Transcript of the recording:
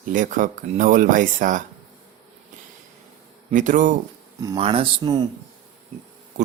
લેખક નવલભાઈ શાહ. મિત્રો, માણસનું